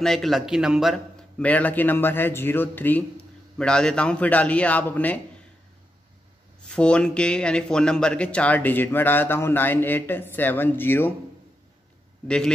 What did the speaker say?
एक lucky number, मेरा lucky number है 03, मैं डाल देता हूँ। फिर डालिए आप अपने फ़ोन के यानी फ़ोन नंबर के 4 डिजिट, मैं डाल देता हूँ 9870। देख लीजिए।